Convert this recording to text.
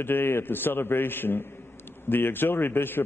Today at the celebration, the Auxiliary Bishop.